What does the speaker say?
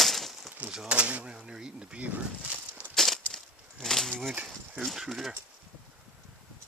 He was all in around there eating the beaver. And he went out through there.